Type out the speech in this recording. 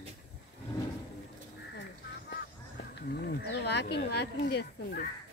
Walking చేస్తుంది.